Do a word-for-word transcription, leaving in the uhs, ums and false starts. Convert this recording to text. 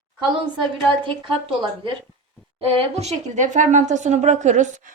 Kalınsa biraz tek kat da olabilir. Ee, bu şekilde fermentasyonu bırakıyoruz.